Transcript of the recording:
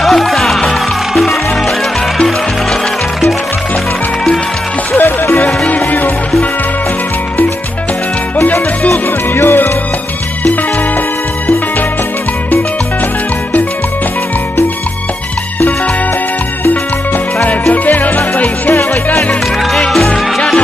Rosa. Y suerte alivio, hoy ya no sufro ni lloro. Para el soltero más codiciado Goitán en Milano.